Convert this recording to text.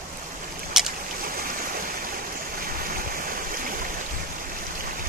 (no speech)